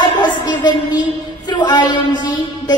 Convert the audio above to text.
Has given me through IMG the